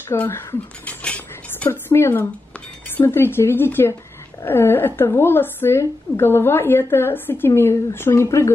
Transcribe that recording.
Спортсменом. Смотрите, видите, это волосы, голова, и это с этими, что они прыгают.